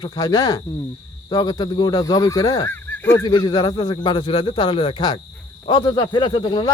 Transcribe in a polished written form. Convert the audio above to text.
খায় না, তো অগত্যা গরুটা জবাই করে প্রতিবেশী যারা আছে বাটা চুরা দিয়ে তারা খাক, অথচ ফেলেছে তো কোনো।